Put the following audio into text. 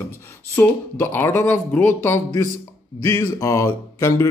So the order of growth of these can be